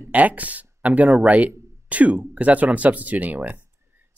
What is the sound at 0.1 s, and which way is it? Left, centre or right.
Speech, right.